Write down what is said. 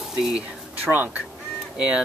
The trunk, and